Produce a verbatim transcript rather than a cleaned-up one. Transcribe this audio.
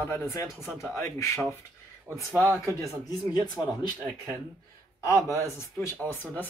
Hat eine sehr interessante Eigenschaft. Und zwar könnt ihr es an diesem hier zwar noch nicht erkennen, aber es ist durchaus so, dass